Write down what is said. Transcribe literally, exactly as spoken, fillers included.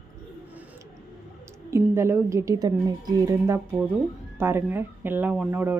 இந்தளவு கெட்டித்தன்மைக்கு இருந்தால் போதும். பாருங்கள், எல்லாம் ஒன்றோட.